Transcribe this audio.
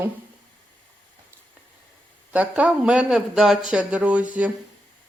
Така в мене вдача, друзі.